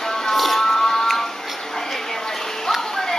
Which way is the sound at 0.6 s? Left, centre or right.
Centre.